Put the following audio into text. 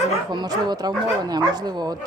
Можливо, травмований, а можливо, от.